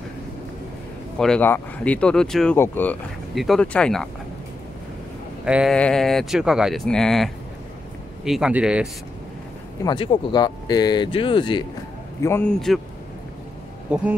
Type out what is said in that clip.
これがリトル中国、リトルチャイナ、中華街ですね。いい感じです。今時刻が、10時45分。